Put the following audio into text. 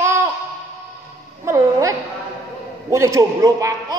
Melek. Gue jomblo, Pak.